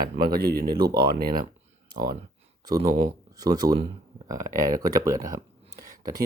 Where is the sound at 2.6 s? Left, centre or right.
Centre.